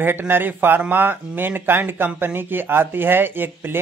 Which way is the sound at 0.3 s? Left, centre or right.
Right.